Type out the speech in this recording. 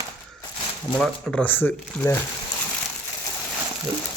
നമ്മളെ ഡ്രസ്സ് അല്ലേ?